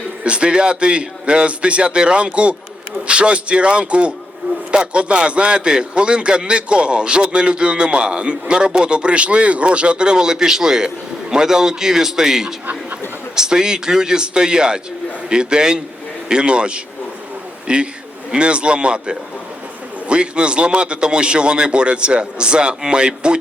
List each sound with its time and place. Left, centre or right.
0.3 s a man's voice: centre